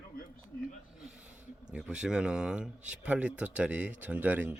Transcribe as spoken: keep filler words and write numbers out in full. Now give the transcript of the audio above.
여기 보시면은 십팔 리터짜리 전자레인지.